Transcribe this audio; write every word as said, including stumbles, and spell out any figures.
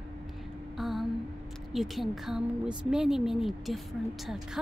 Um, you can come with many, many different uh,